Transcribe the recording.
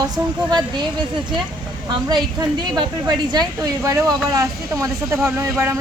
অসংখ্যবার দেব এসেছে, আমরা এখান দিয়েই বাপের বাড়ি যাই, তো এবারেও আবার আসছি তোমাদের সাথে। ভাবলাম এবার আমরা।